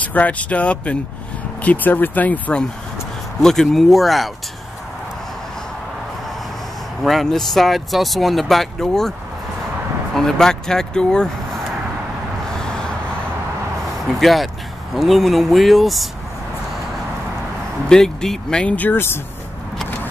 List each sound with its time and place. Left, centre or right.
0.0 s speech: left
3.4 s speech: centre
7.0 s speech: centre
10.1 s speech: centre
14.0 s speech: centre
17.8 s speech: centre
18.8 s speech: left